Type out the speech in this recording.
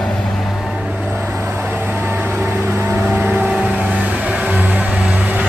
(no speech)